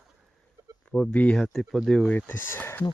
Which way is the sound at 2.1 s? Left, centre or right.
Left.